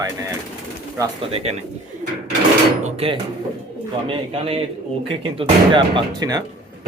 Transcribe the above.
পাই নাই আর কি, রাস্তা দেখে নেই। ওকে, তো আমি এখানে ওকে কিন্তু দেখতে আর পাচ্ছি না।